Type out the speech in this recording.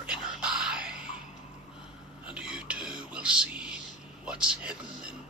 Inner eye, and you too will see what's hidden in.